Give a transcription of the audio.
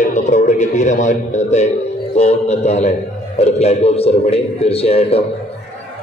പ്രൗഢഗംഭീരമായ ഇന്നത്തെ ബോൺ നത്താലെ ഒരു flag off ceremony തീർച്ചയായിട്ടും.